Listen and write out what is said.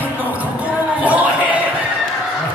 の心の。